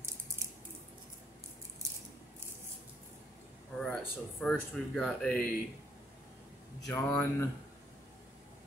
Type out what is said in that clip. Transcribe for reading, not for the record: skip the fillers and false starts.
Alright, so first we've got a John